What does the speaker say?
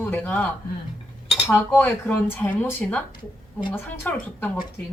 내가 과거에 그런 잘못이나 뭔가 상처를 줬던 것들이나.